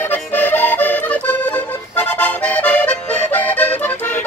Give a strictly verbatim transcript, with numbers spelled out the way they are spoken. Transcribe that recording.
(no speech)